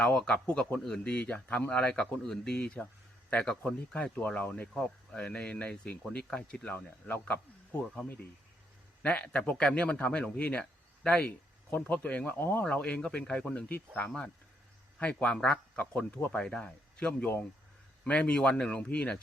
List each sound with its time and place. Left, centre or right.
0.0 s speech: centre
4.4 s speech: left
4.8 s speech: centre
9.0 s speech: centre
12.6 s speech: left